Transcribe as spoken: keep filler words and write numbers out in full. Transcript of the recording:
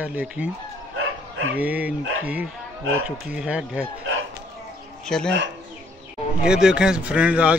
लेकिन ये इनकी हो चुकी है डेथ। चलें, ये देखें फ्रेंड्स, आज।